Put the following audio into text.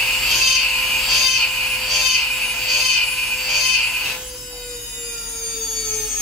(no speech)